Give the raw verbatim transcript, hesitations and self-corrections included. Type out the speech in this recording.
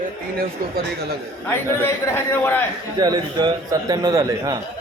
तीन है, उसके ऊपर एक अलग है. किती आले तिथं? सत्त्याण्णव झाले. हां.